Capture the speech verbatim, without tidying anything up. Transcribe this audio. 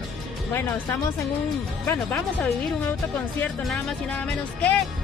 Bueno, estamos en un... Bueno, vamos a vivir un autoconcierto nada más y nada menos que...